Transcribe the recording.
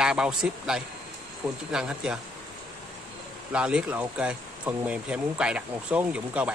Bao ship đây, full chức năng hết chưa? Loa liếc là ok. Phần mềm thì em muốn cài đặt một số ứng dụng cơ bản.